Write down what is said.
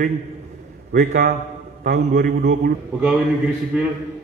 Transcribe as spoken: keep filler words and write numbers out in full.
W K tahun dua ribu dua puluh, Pegawai Negeri Sipil.